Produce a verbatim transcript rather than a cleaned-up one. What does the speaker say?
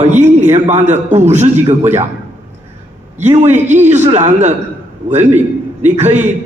英联邦的五十几个国家，因为伊斯兰的文明，你可以。